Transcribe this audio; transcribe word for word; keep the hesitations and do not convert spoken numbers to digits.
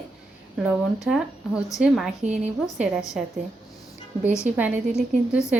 লবণটা হচ্ছে মাখিয়ে নিব সেরার সাথে। বেশি পানি দিলে কিন্তু।